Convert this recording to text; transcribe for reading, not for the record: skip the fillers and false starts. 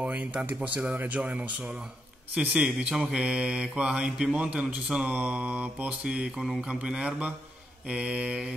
In tanti posti della regione, non solo. Sì, diciamo che qua in Piemonte non ci sono posti con un campo in erba e